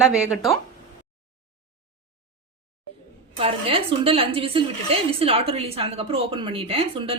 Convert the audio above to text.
வேகட்டும். பாருங்க, சுண்டல் 5 விசில் விட்டுட்டு whistle auto release ஆனதுக்கப்புறம் ஓப்பன் பண்ணிட்டேன். சுண்டல்.